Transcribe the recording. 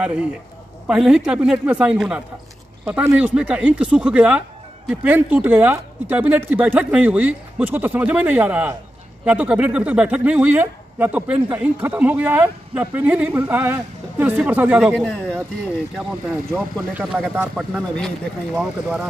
रही है। पहले ही कैबिनेट में साइन होना था, पता नहीं उसमें का इंक सूख गया कि पेन टूट गया कि कैबिनेट की बैठक नहीं हुई, मुझको तो समझ में नहीं आ रहा है। या तो कैबिनेट की अभी तक बैठक नहीं हुई है, या तो पेन का इंक खत्म हो गया है, या पेन ही नहीं मिल रहा है तेजस्वी प्रसाद यादव को। लेकिन अथी क्या बोलते हैं, जॉब को लेकर लगातार पटना में भी देख रहे हैं युवाओं के द्वारा।